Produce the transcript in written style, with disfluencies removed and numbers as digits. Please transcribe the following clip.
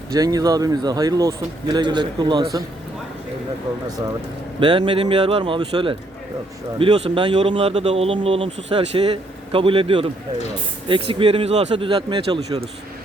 Cengiz abimize hayırlı olsun. Güle güle kullansın. Eline koluna sağlık. Beğenmediğin bir yer var mı abi, söyle. Yok şu an. Biliyorsun ben yorumlarda da olumlu olumsuz her şeyi kabul ediyorum. Eyvallah. Eksik bir yerimiz varsa düzeltmeye çalışıyoruz.